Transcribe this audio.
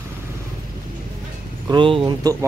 Kru untuk.